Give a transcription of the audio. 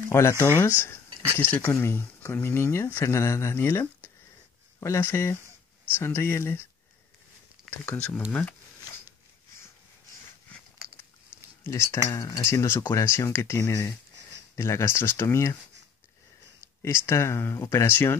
Hola a todos, aquí estoy con mi niña, Fernanda Daniela. Hola Fe, sonríeles. Estoy con su mamá. Le está haciendo su curación que tiene de la gastrostomía. Esta operación.